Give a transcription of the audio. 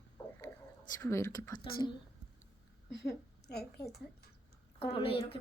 집을 왜 이렇게 팠지? 네, 그래서 원래 이렇게.